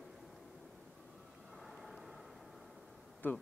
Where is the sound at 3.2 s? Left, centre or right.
Left.